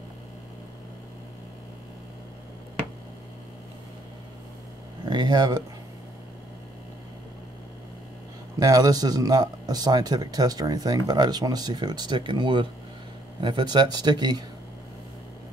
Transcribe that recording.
There you have it. Now this is not a scientific test or anything, but I just want to see if it would stick in wood. And if it's that sticky,